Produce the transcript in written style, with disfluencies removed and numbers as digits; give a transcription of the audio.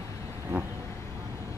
No.